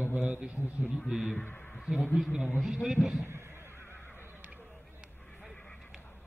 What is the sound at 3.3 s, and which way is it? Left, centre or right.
Neigh, right.